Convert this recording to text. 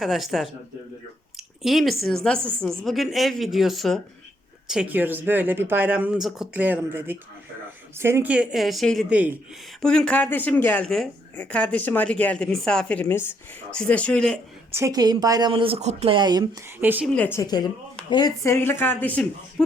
Arkadaşlar, iyi misiniz? Nasılsınız? Bugün ev videosu çekiyoruz. Böyle bir bayramımızı kutlayalım dedik. Seninki şeyli değil. Bugün kardeşim geldi. Kardeşim Ali geldi, misafirimiz. Size şöyle çekeyim, bayramınızı kutlayayım. Eşimle çekelim. Evet sevgili kardeşim. Bu